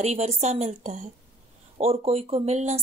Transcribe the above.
वर्षा मिलता है और कोई को मिल ना।